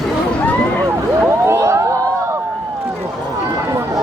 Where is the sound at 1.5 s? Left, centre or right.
Right.